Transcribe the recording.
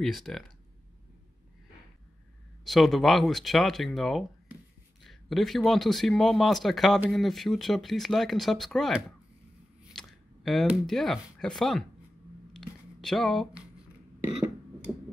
Is dead. So the Wahoo is charging now. But if you want to see more master carving in the future, please like and subscribe. And yeah, have fun. Ciao.